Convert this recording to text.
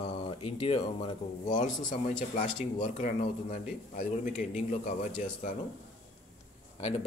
Interior మనకు walls సంబంధించిన plastering work run అవుతుందండి. అది కూడా మీకు ఎండింగ్లో కవర్ చేస్తాను. అండ్.